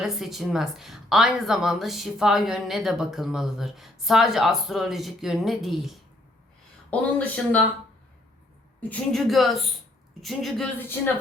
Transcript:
Seçilmez. Aynı zamanda şifa yönüne de bakılmalıdır. Sadece astrolojik yönüne değil. Onun dışında üçüncü göz. Üçüncü göz için de